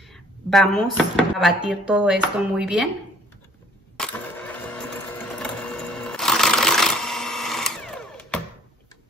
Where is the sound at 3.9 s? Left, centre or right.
Centre.